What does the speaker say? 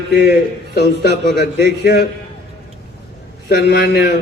चे संस्थापक अध्यक्ष सन्मान्य.